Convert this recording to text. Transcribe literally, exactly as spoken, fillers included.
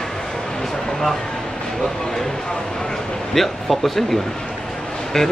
Dia fokusnya gimana? Eh, ini.